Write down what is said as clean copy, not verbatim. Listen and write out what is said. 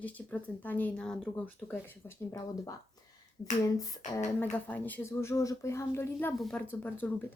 30% taniej na drugą sztukę, jak się właśnie brało dwa. Więc mega fajnie się złożyło, że pojechałam do Lidla, bo bardzo, bardzo lubię.